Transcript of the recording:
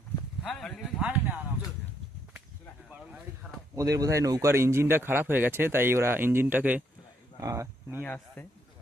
ওদের বোধহয় নৌকার ইঞ্জিনটা খারাপ হয়ে গেছে, তাই ওরা ইঞ্জিনটাকে নিয়ে আসছে।